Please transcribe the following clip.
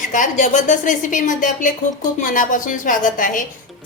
नमस्कार, जबरदस्त रेसिपीमध्ये आपले खूप खूप मनापासून स्वागत आहे.